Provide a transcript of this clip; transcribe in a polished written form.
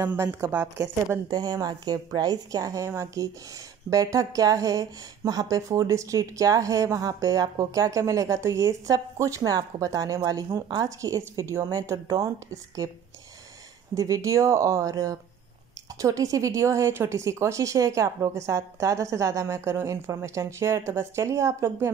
दमबंद कबाब कैसे बनते हैं, वहाँ के प्राइस क्या है, वहाँ की बैठक क्या है, वहाँ पे फूड स्ट्रीट क्या है, वहाँ पे आपको क्या क्या मिलेगा, तो ये सब कुछ मैं आपको बताने वाली हूँ आज की इस वीडियो में। तो don't skip the video. और छोटी सी वीडियो है, छोटी सी कोशिश है कि आप लोगों के साथ ज़्यादा से ज़्यादा मैं करूँ इन्फॉर्मेशन शेयर। तो बस चलिए आप लोग भी।